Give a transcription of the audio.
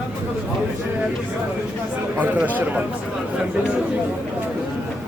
Arkadaşlarım.